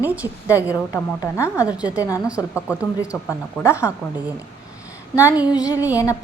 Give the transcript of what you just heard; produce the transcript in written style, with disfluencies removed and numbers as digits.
ಚಿಕ್ಕದಾಗಿರೋ ಟೊಮೊಟೊನ. ಅದ್ರ ಜೊತೆ ನಾನು ಸ್ವಲ್ಪ ಕೊತ್ತಂಬರಿ ಸೊಪ್ಪನ್ನು ಕೂಡ ಹಾಕ್ಕೊಂಡಿದ್ದೀನಿ. ನಾನು ಯೂಶ್ವಲಿ ಏನಪ್ಪ.